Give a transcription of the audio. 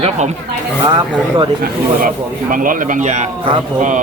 ครับผม ครับผมสวัสดีครับทุกคนครับผม บางรถและบางยา ครับผม ก็